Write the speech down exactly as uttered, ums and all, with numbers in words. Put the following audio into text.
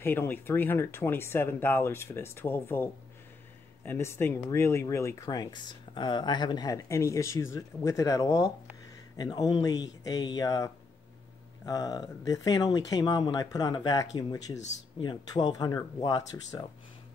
Paid only three hundred twenty-seven dollars for this twelve volt, and this thing really, really cranks. Uh, I haven't had any issues with it at all, and only a uh, uh, the fan only came on when I put on a vacuum, which is, you know, twelve hundred watts or so.